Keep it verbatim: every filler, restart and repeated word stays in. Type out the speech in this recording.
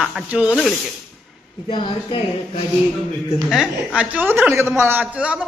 അച്ചൂന്ന് വിളിക്കും. ഇതാർക്കാ കടിയിൽ നിൽക്കുന്നത്? ഏ, അച്ചൂന്ന് വിളിക്കുന്നു. അച്ചുതാന്ന്.